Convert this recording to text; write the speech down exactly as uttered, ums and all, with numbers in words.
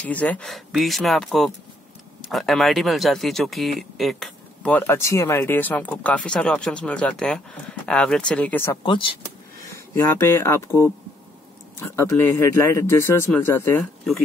चीज़ है। बीच में आपको M I D मिल जाती है जो कि एक बहुत अच्छी M I D है। इसमें आपको काफ़ी सारे ऑप्शंस मिल जाते हैं, एवरेज से लेके सब कुछ। यहाँ पे आपको अपने हेडलाइट एडजस्टर्स मिल जाते हैं जो कि।